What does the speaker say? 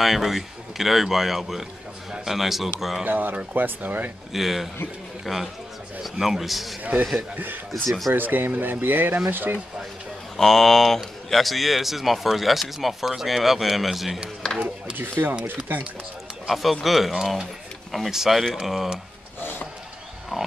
I ain't really get everybody out, but got a nice little crowd. Got a lot of requests though, right? Yeah, got numbers. This your first game in the NBA at MSG? Actually, yeah, this is my first. Actually, this is my first game ever in MSG. What you feeling? What you think? I felt good. I'm excited. I don't